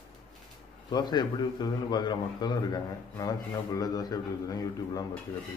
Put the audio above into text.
தோசை எப்படி ஊற்றுறதுன்னு பார்க்குற மக்களும் இருக்காங்க. நான்லாம் சின்ன பிள்ளை தோசை எப்படி ஊற்றுறதுன்னு யூடியூப்லாம் பார்த்து கற்றுக்கிட்டேன்.